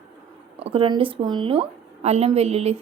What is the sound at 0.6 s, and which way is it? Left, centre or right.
A woman's voice, right.